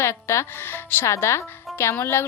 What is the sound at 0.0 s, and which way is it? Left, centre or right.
A woman's voice, left.